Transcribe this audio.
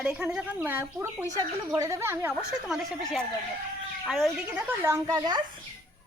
আর এখানে যখন পুরো পুঁই শাকগুলো ভরে দেবে আমি অবশ্যই তোমাদের সাথে শেয়ার করবো। আর ওইদিকে দেখো লঙ্কা গাছ।